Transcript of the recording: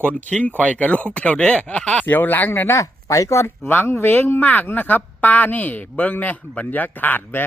ขนคิงข่อยกะลุกแล้วเด้ เสียวหลังนะนะ ไปก่อน วังเวงมากนะครับ ป่านี่ เบิ่งแน่ บรรยากาศแหม